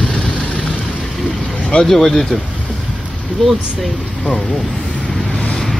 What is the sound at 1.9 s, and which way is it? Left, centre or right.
Speech, centre.